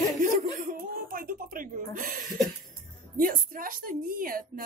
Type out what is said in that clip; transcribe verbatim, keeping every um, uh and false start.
Я такой: «О, пойду попрыгаю». Нет, страшно нет.